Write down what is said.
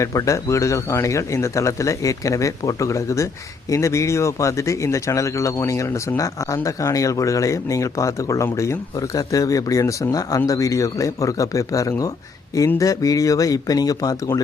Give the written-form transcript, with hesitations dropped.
மேற்பட்ட வீடுகள் காணிகள் இந்த தளத்தில் ஏற்கனவே போட்டு கிடக்குது. இந்த வீடியோவை பார்த்துட்டு இந்த சேனலுக்குள்ளே போனீங்கன்னு சொன்னால் அந்த காணிகள் வீடுகளையும் நீங்கள் பார்த்து கொள்ள முடியும். ஒருக்கா தேவை அப்படின்னு சொன்னால் அந்த வீடியோக்களையும் ஒருக்கா போய் பாருங்க. இந்த வீடியோவை இப்போ நீங்கள் பார்த்து கொண்டு